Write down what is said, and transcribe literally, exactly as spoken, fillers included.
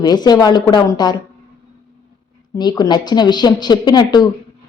వేసేవాళ్ళు కూడా ఉంటారు. నీకు నచ్చిన విషయం చెప్పినట్టు.